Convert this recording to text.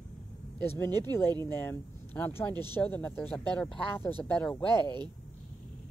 is manipulating them, and I'm trying to show them that there's a better path, there's a better way.